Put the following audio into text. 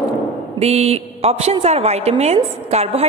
The options are vitamins, carbohydrates.